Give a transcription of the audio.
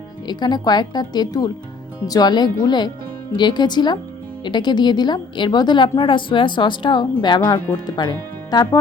এখানে কয়েকটা তেঁতুল জলে গুলে রেখেছিলাম, এটাকে দিয়ে দিলাম। এর বদলে আপনারা সয়া সসটাও ব্যবহার করতে পারেন। তারপর।